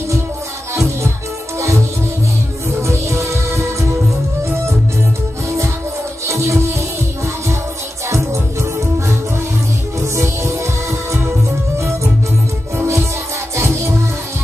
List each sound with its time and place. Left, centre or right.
0.7 s music: right
2.8 s music: right
6.2 s music: right
8.1 s music: right
10.1 s music: right
12.7 s music: right